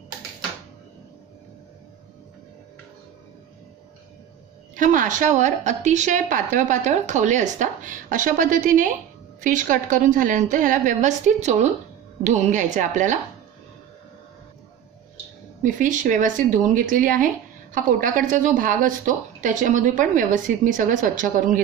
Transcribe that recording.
ह्या माशावर अतिशय पातळ पातळ खवले असतात. अशा पद्धतीने फिश कट करून झाल्यानंतर ह्याला व्यवस्थित चोळून धुवून घ्यायचं आहे आपल्याला. मी फिश व्यवस्थित धुवून घेतलेली आहे. हा पोटाकडचा जो भाग असतो त्याच्यामध्ये पण व्यवस्थित मी सगळं स्वच्छ करून घेतलं.